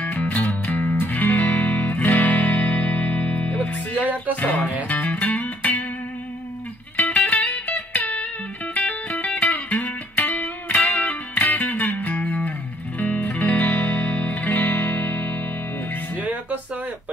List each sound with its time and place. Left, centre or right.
0.0 s music: left
4.0 s music: right
4.4 s speech: left
4.8 s music: left
7.0 s music: left
16.2 s music: right